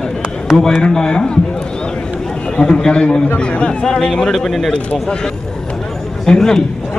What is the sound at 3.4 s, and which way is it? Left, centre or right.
Speech, left.